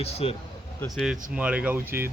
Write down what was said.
Sir तसेच माळेगावचे.